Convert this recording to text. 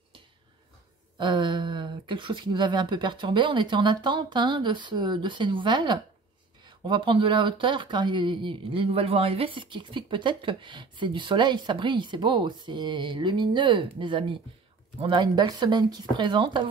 Quelque chose qui nous avait un peu perturbé. On était en attente, hein, de ces nouvelles. On va prendre de la hauteur quand les nouvelles vont arriver. C'est ce qui explique peut-être que c'est du soleil, ça brille, c'est beau, c'est lumineux, mes amis. On a une belle semaine qui se présente à vous.